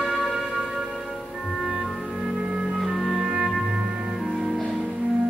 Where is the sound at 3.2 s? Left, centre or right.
Centre.